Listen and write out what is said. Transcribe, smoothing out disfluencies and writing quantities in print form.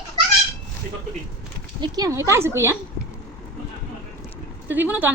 কি আমি পাইছো কইয়া তো জীবনে তো।